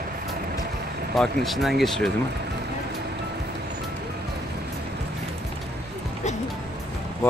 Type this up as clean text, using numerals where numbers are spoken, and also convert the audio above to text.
Parkın içinden geçiriyor değil mi? Bu